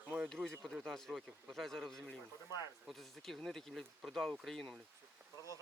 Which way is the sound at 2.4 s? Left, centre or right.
Left.